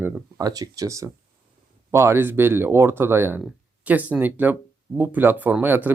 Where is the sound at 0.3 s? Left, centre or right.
Right.